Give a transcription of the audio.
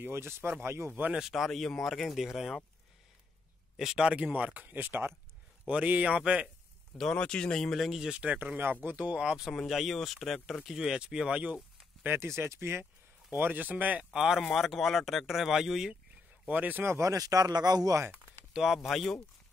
और जिस पर भाइयों 1 स्टार ये मार्किंग देख रहे हैं आप, स्टार की मार्क स्टार, और ये यहाँ पे दोनों चीज़ नहीं मिलेंगी जिस ट्रैक्टर में आपको, तो आप समझ जाइए उस ट्रैक्टर की जो HP है भाइयों 35 HP है। और जिसमें are mark वाला ट्रैक्टर है भाइयों ये, और इसमें 1 स्टार लगा हुआ है, तो आप भाइयों।